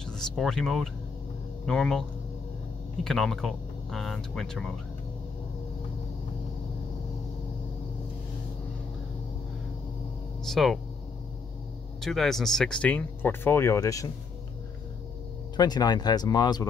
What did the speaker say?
Which is the sporty mode, normal, economical, and winter mode. So, 2016 Portfolio Edition, 29,000 miles with